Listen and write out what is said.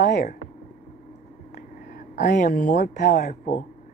Fire. I am more powerful.